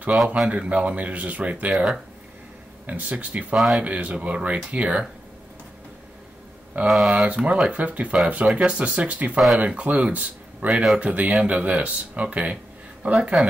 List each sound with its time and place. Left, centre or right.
0.5 s speech: right
1.7 s speech: centre
2.9 s speech: right
3.5 s speech: centre
3.8 s speech: right
6.9 s speech: centre
7.2 s speech: right
10.7 s speech: centre
11.0 s speech: right